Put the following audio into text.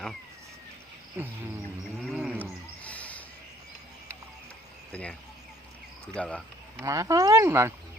เอา เป็นไง สุดยอดเหรอ มัน